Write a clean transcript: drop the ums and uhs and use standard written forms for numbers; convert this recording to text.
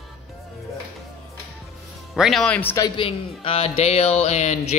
Right now I'm Skyping Dale and